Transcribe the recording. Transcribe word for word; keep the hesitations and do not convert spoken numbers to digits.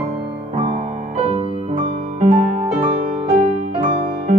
(no speech)